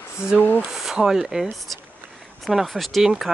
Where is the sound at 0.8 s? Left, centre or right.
Centre.